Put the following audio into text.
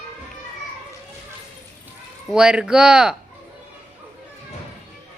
वर्ग.